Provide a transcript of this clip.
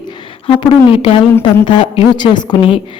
అప్పుడు నీ టాలెంట్ అంతా యూజ్ చేసుకుని.